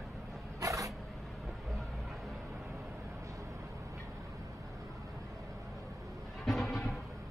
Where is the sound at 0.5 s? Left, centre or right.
Right.